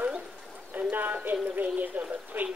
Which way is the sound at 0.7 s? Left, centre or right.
Right.